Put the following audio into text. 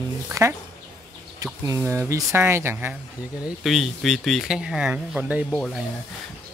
Khác, trục vi sai chẳng hạn, thì cái đấy tùy khách hàng. Còn đây bộ này là.